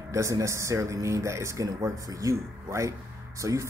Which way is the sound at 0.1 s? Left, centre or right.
Right.